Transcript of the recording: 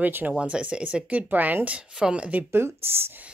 Original ones. It's a good brand from the Boots.